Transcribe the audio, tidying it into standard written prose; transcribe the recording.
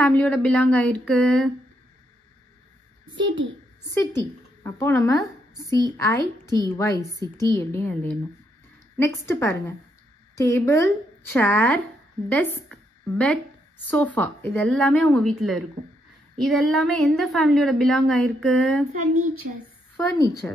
ஃபேமிலியோட பிலாங் ஆயிருக்கு? City. City. அப்போ நம்ம CITY city அப்படின்னு எழுதிடணும். நெக்ஸ்ட் பாருங்க, table, chair, desk, bed, sofa இது எல்லாமே உங்க வீட்டில் இருக்கும். இது எல்லாமே எந்த ஃபேமிலியோட பிலாங் ஆயிருக்கு? Furnitures. Furniture.